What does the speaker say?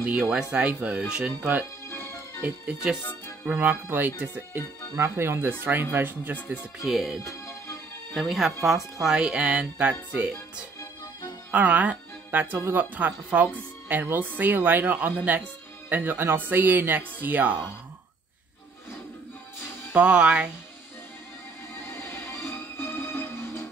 The USA version, but it just remarkably on the Australian version just disappeared. Then we have Fast Play, and that's it. Alright, that's all we got time for, folks, and we'll see you later on the next, and I'll see you next year. Bye.